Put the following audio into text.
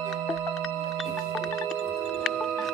(no speech)